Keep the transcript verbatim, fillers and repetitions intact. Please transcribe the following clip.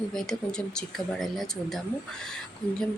ఇవైతే కొంచెం చిక్కబడేలా చూద్దాము. కొంచెం.